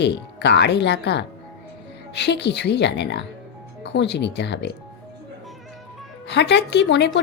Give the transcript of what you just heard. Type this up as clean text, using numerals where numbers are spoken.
কার এলাকা সে কিছুই জানে না, খোঁজ নিতে হবে। হঠাৎ কি মনে পড়ল।